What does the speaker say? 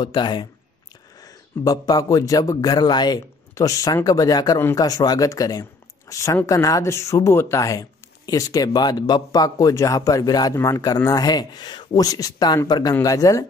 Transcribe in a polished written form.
होता है। बप्पा को जब घर लाए तो शंख बजाकर उनका स्वागत करें। शंखनाद शुभ होता है। इसके बाद बप्पा को जहां पर विराजमान करना है उस स्थान पर गंगाजल।